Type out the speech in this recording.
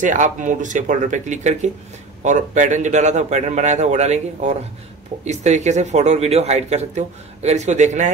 आप move to safe folder पे click करके और पैटर्न जो डाला था वो पैटर्न बनाया था वो डालेंगे और इस तरीके से फोटो और वीडियो हाइड कर सकते हो। अगर इसको देखना है।